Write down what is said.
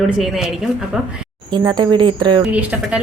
ചെയ്യുന്നതായിരിക്കും. അപ്പോൾ ഇന്നത്തെ വീഡിയോ ഇത്രയേ ഉള്ളൂ. വീഡിയോ ഇഷ്ടപ്പെട്ടാൽ.